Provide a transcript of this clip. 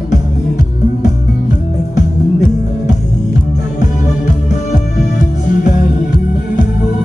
시간이 흐르고.